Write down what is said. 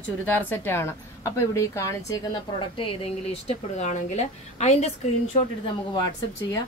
ചുരിദാർ സെറ്റാണ്. അപ്പോൾ ഇവിടെ ഈ കാണിച്ചേക്കുന്ന പ്രൊഡക്റ്റ് ഏതെങ്കിലും ഇഷ്ടപ്പെടുകയാണെങ്കിൽ അതിന്റെ സ്ക്രീൻഷോട്ട് എടുത്ത് നമുക്ക് വാട്സപ്പ് ചെയ്യാം.